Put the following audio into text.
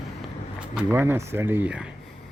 Івана Салія.